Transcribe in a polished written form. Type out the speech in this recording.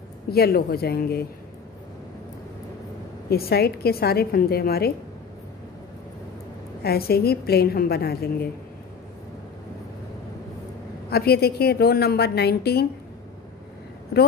Yellow हो जाएंगे। ये साइड के सारे फंदे हमारे ऐसे ही प्लेन हम बना लेंगे। अब ये देखिए रो नंबर 19, रो।